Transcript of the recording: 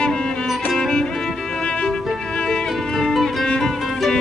(no speech)